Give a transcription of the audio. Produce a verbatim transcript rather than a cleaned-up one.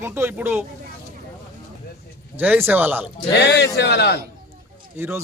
ఇప్పుడు జై సేవాలాల్. జై సేవాలాల్. ఈరోజు.